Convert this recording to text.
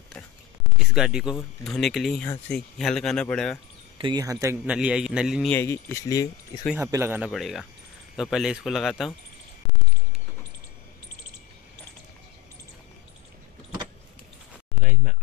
इस गाड़ी को धोने के लिए यहाँ से यहाँ लगाना पड़ेगा, क्योंकि यहाँ तक नली आएगी, नली नहीं आएगी, इसलिए इसको यहाँ पे लगाना पड़ेगा। तो पहले इसको लगाता हूँ। तो गाइस मैं।